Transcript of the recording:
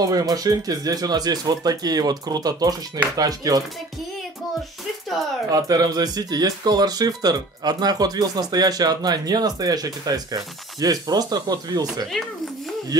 Новые машинки. Здесь у нас есть вот такие вот крутотошечные тачки от такие Color Shifter. От RMZ City. Есть Color Shifter. Одна Hot Wheels настоящая, одна не настоящая китайская. Есть просто Hot Wheels.